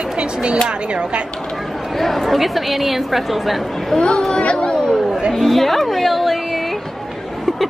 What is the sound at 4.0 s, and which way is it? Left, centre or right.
Speech, centre.